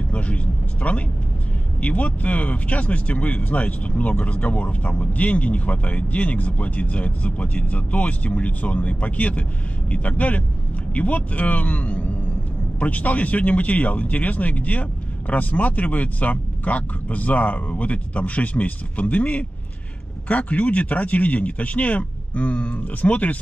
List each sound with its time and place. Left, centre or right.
0.8 s speech: left